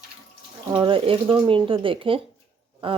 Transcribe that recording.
और 1-2 मिनट देखें।